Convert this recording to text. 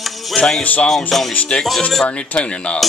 Change songs on your stick, just turn your tuning knob.